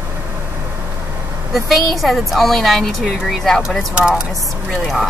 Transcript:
The thingy says it's only 92 degrees out, but it's wrong. It's really hot.